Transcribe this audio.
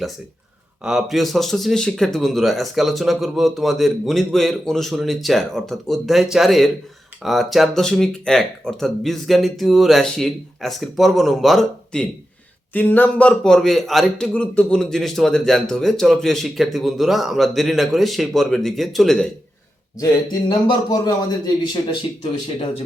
ক্লাসে। প্রিয় ষষ্ঠ শ্রেণীর শিক্ষার্থী বন্ধুরা, আজকে আলোচনা করব তোমাদের গণিত বইয়ের অনুশীলনী 4, অর্থাৎ অধ্যায় 4-এর 4.1, অর্থাৎ বীজগাণিতীয় রাশির আজকের পর্ব নম্বর 3। 3 নম্বর পর্বে আরেকটি গুরুত্বপূর্ণ জিনিস তোমাদের জানতে হবে। চলো প্রিয় শিক্ষার্থী বন্ধুরা, আমরা দেরি না করে সেই পর্বের দিকে চলে যাই। যে 3 নম্বর পর্বে আমাদের যে বিষয়টা শিখতে হবে সেটা হচ্ছে